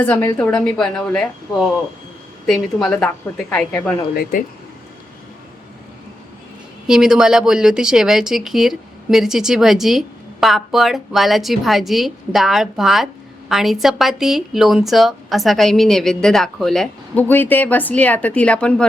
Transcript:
जमेल तेवढं मी बनवलंय, ते मी तुम्हाला दाखवते काय काय बनवलंय ते. ही मी तुम्हाला बोलली होती शेवयाची खीर, मिरचीची भजी, पापड, वालाची भाजी, डाळ भात आणि चपाती, लोणचं असा काही मी नैवेद्य दाखवलाय. बुगू इथे बसली आता, तिला पण.